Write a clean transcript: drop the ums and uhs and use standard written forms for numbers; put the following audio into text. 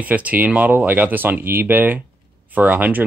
15 model. I got this on eBay for